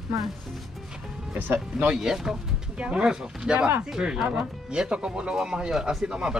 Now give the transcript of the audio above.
Más. Esa, no, ¿y esto? Ya va. Con eso. Ya va. Sí, ya va. ¿Y esto cómo lo vamos a llevar? Así nomás, ¿verdad?